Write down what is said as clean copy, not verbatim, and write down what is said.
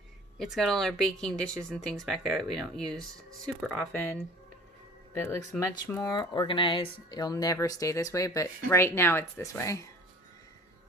It's got all our baking dishes and things back there that we don't use super often. But it looks much more organized. It'll never stay this way, but right now it's this way.